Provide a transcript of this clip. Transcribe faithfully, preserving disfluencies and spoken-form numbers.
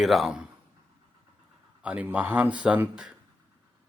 राम आणि महान संत.